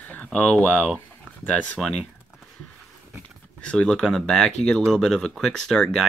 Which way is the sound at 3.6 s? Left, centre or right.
Centre.